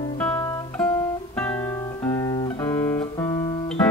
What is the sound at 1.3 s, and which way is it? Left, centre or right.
Guitar, centre.